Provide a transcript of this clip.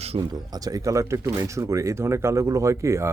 সুন্দর। আচ্ছা, এই কালারটা একটু মেনশন করি। এই ধরনের কালারগুলো হয় কি,